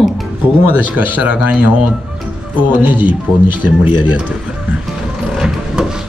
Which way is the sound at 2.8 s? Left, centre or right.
Right.